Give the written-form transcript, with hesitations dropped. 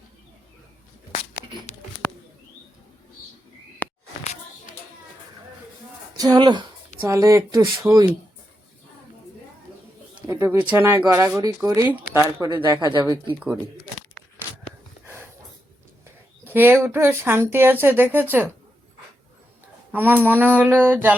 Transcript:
চলো তাহলে একটু শুই, একটু বিছানায় গড়াগড়ি করি, তারপরে দেখা যাবে কি করি। খেয়ে উঠে শান্তি আছে দেখেছো? আমার মনে হলো।